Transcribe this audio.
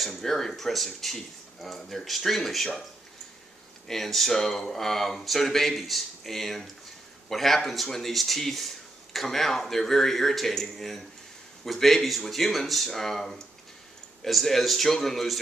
Some very impressive teeth. They're extremely sharp. And so do babies. And what happens when these teeth come out, they're very irritating. And with babies, with humans, as children lose